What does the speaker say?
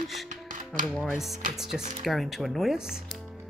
Otherwise it's just going to annoy us.